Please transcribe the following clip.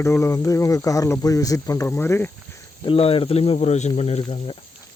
நடுவில் வந்து இவங்க காரில் போய் விசிட் பண்ணுற மாதிரி எல்லா இடத்துலையுமே ப்ரொவிஷன் பண்ணியிருக்காங்க.